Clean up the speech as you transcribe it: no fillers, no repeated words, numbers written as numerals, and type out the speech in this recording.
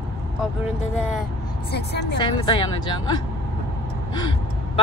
Öbüründe de 80 mi? Sen mi dayanacaksın?